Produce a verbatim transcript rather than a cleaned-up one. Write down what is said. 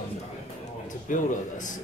To build a, a